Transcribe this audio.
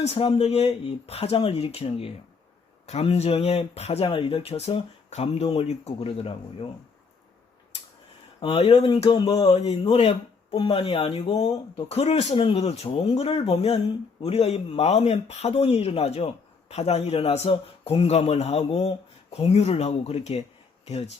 사람들에게 이 파장을 일으키는 거예요. 감정의 파장을 일으켜서 감동을 입고 그러더라고요. 여러분 그 뭐 노래뿐만이 아니고 또 글을 쓰는 것도 좋은 글을 보면 우리가 이 마음의 파동이 일어나죠. 파장이 일어나서 공감을 하고 공유를 하고 그렇게 되어집니다.